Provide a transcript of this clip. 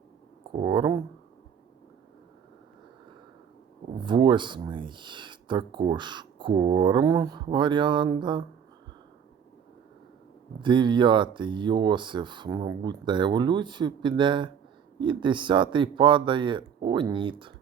Корм. Восьмий також корм варіанта. Дев'ятий Йосиф, мабуть, на еволюцію піде. І 10-й падає Оніт.